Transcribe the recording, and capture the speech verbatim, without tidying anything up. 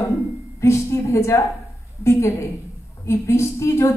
বৃষ্টি ভেজা বিকেলে। এই বৃষ্টি যদি।